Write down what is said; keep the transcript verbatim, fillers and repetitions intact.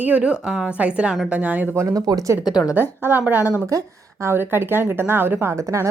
ഈ ഒരു സൈസിലാണ് കേട്ടോ ഞാൻ ഇതുപോലെ ഒന്ന് പൊടിച്ചെടുത്തിട്ടുള്ളത്. അതാകുമ്പോഴാണ് നമുക്ക് ആ ഒരു കടിക്കാൻ കിട്ടുന്ന ആ ഒരു പാകത്തിനാണ്.